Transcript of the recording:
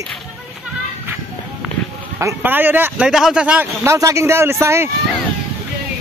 Pangayo da, nay dahon sa dahon saging daw listahe.